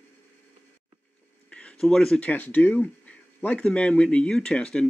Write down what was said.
So what does the test do? Like the Mann-Whitney U test, and